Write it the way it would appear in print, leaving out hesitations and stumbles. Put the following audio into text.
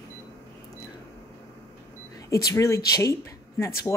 It's really cheap, and that's why